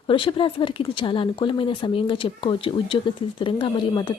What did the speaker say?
వృషభ రాశి వారికి ఇది చాలా అనుకూలమైన సమయంగా చెప్పుకోవచ్చు. ఉద్యోగ స్థితి స్థిరంగా మరియు మద్దతు.